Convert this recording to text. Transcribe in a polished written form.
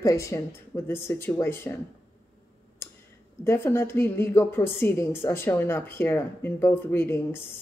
Patient with this situation. Definitely legal proceedings are showing up here in both readings.